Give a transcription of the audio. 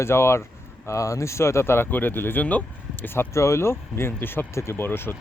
যাওয়ার নিশ্চয়তা তারা করে দিল। এই জন্য এই ছাত্ররা হইল বিএনপির সব থেকে বড় শত্রু।